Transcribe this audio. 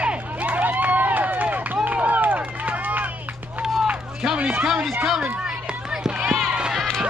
He's coming, he's coming, he's coming.